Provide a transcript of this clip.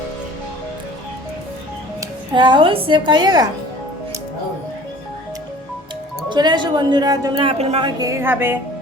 রাহুল, সেব খাইয়েগা? চলে এসো বন্ধুরা, তোমরা আপেল মাখা খেয়ে খাবে।